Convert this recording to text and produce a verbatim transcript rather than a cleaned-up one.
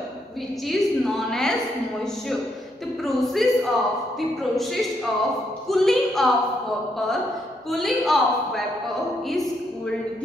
Which is known as moisture. The process of the process of cooling of vapor, cooling of vapor is called.